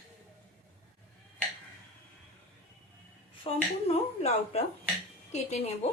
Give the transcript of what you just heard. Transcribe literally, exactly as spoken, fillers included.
সম্পূর্ণ লাউটা কেটে নেব।